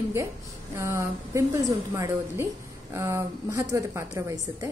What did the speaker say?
ನಿಮಗೆ ಪಿಂಪಲ್ಸ್ ಉಂಟು ಮಾಡೋದ್ರಲ್ಲಿ ಮಹತ್ವದ ಪಾತ್ರ ವಹಿಸುತ್ತೆ.